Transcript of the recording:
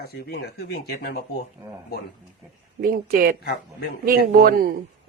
สีวิ่งก็คือวิ่ง7แม่นบ่ปู เออบ น วิ่งเจ็ด ครับ วิ่งบน